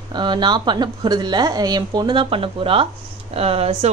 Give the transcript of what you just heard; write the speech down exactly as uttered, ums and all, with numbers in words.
நான் பண்ண போகிறதில்ல, என் பொண்ணு தான் பண்ண போகிறா. ஸோ.